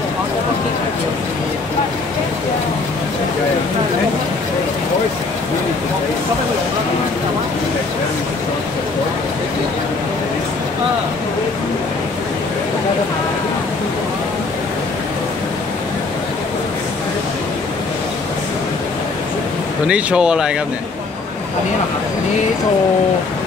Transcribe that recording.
ตัวนี้โชว์อะไรครับเนี่ย อันนี้เหรอครับอันนี้โชว์